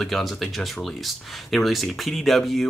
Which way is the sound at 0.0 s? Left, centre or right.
Centre.